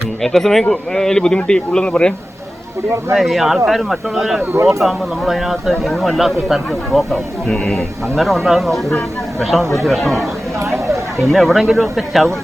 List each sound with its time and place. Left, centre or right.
0.2 s speech: centre
3.2 s speech: centre
10.6 s speech: right
11.2 s speech: centre